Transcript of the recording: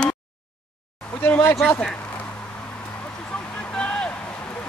Pojďte normálně, jak máte.